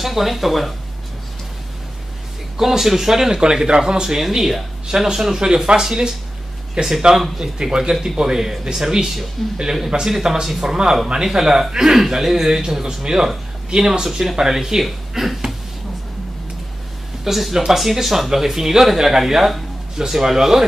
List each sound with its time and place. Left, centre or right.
0.0 s speech: centre
2.5 s speech: centre
3.3 s speech: centre
17.2 s speech: centre